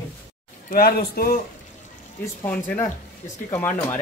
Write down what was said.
तो यार दोस्तों इस फोन से ना इसकी कमांड हमारे।